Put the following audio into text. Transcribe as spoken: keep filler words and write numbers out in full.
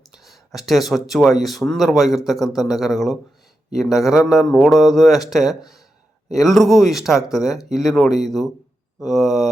ಅಷ್ಟೇ ಸ್ವಚ್ಛವಾಗಿ ಸುಂದರವಾಗಿರ್ತಕ್ಕಂಥ ನಗರಗಳು. ಈ ನಗರನ ನೋಡೋದು ಅಷ್ಟೇ ಎಲ್ರಿಗೂ ಇಷ್ಟ ಆಗ್ತದೆ. ಇಲ್ಲಿ ನೋಡಿ ಇದು.